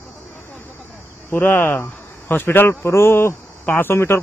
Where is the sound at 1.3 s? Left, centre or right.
Left.